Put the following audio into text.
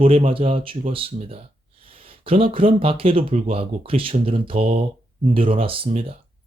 돌에 맞아 죽었습니다. 그러나 그런 박해에도 불구하고 크리스천들은 더 늘어났습니다.